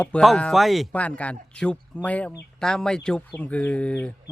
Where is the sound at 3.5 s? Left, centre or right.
Left.